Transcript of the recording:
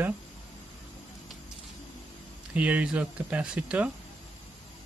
Here is a capacitor.